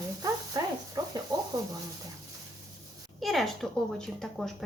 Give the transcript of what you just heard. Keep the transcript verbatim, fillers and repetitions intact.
І так перець трохи охолонути. І решту овочів також.